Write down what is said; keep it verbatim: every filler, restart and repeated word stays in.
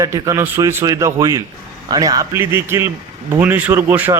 ठिकाणी सोयीसुविधा होईल आणि आपली देखील भुवनेश्वर गोशाळा.